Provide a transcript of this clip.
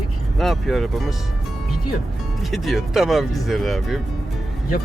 Ne yapıyor arabamız? Gidiyor. Gidiyor. Tamam güzel abim.